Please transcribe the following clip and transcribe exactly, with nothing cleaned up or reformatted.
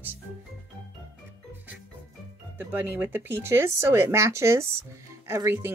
The bunny with the peaches, so it matches everything.